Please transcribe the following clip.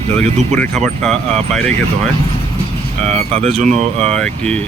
যাদেরকে দুপুরের খাবারটা বাইরে খেতে হয়, তাদের জন্য একটি।